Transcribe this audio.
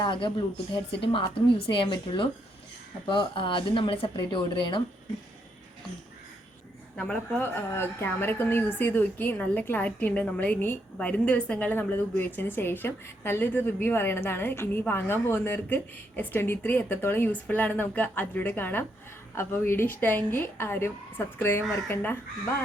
ആകെ Bluetooth headset മാത്രം use ചെയ്യാൻ പറ്റുള്ളൂ. അപ്പോൾ അതും നമ്മൾ സെപ്പറേറ്റ് ഓർഡർ ചെയ്യണം. നമ്മളപ്പോൾ ക്യാമറയൊക്കെ ഒന്ന് യൂസ് ചെയ്ത് നോക്കി, നല്ല ക്ലാരിറ്റി ഉണ്ട്. നമ്മൾ ഇനി വരും ദിവസങ്ങളിൽ നമ്മളത് ഉപയോഗിച്ചതിന് ശേഷം നല്ലൊരു റിവ്യൂ പറയണതാണ്. ഇനി വാങ്ങാൻ പോകുന്നവർക്ക് S23 എത്രത്തോളം യൂസ്ഫുള്ളാണെന്ന് നമുക്ക് അതിലൂടെ കാണാം. അപ്പോൾ വീഡിയോ ഇഷ്ടമായെങ്കിൽ ആരും സബ്സ്ക്രൈബ് ചെയ്യാൻ മറക്കണ്ട. ബൈ.